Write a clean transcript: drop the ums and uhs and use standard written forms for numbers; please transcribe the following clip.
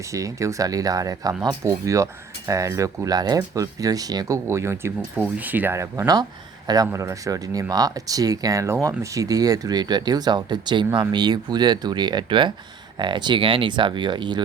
ရှိရင်ဒီဥစ္စာလေးလာတဲ့အခါမှာပိုပြီးတော့လွယ်ကူလာတယ်ပြီးလို့ရှိရင်ကိုယ့်ကိုယ်ယုံကြည်မှုပိုပြီးရှိလာတယ်ပေါ့နော်အဲကြောင့်မလို့တော့ဆိုတော့ဒီနေ့မှာအခြေခံလုံးဝမရှိသေးတဲ့သူတွေအတွက်ဒီဥစ္စာကိုတစ်ကြိမ်မှမရေးဖူးတဲ့သူတွေအတွက်အခြေခံအနေစပြီးတော့ရေးလို့။